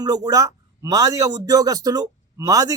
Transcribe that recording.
కూడా మాదిగ ఉద్యోగస్తులు, మాదిగ.